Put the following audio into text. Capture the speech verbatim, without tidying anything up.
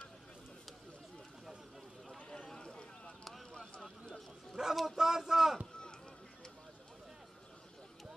Bravo, Tarzan!